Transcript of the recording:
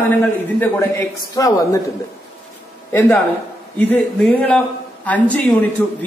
സാധനങ്ങൾ ഇതിന്റെ കൂടെ എക്സ്ട്രാ വന്നിട്ടുണ്ട്. എന്താണ് ഇത്? നീളം 5 യൂണിറ്റ്.